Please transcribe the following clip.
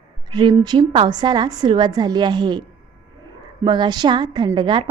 रिमझिम पावसाला सुरुवात झाली आहे. मग अशा थंडगार.